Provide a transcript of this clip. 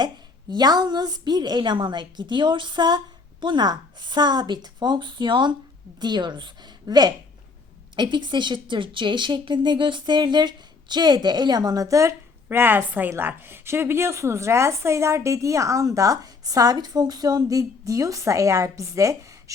Yalnız bir elemana gidiyorsa buna sabit fonksiyon diyoruz. Ve fx eşittir c şeklinde gösterilir. C de elemanıdır reel sayılar. Şimdi biliyorsunuz, reel sayılar dediği anda sabit fonksiyon diyorsa eğer bize.